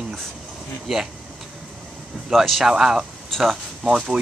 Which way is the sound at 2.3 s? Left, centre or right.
Centre.